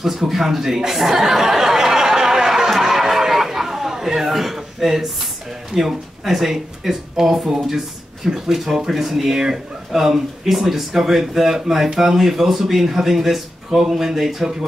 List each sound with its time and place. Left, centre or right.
0.0 s a sound: centre
5.7 s speech: centre
9.3 s speech: centre